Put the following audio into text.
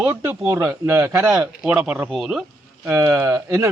Road போடுற இந்த கரை போடப்படுற போது என்ன?